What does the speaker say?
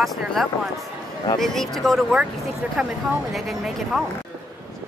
Lost their loved ones. They leave to go to work. You think they're coming home, and they didn't make it home.